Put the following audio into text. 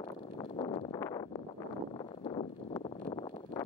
(no speech)